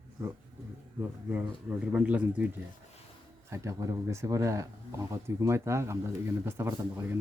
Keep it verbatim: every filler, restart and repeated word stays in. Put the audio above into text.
রডের বান্ডিল আছে দুইটা। খাইটা পরে গেছে, পরে আমার তুই ঘুমাই থাক, আমরা এখানে ব্যস্ত পারতাম না এখানে।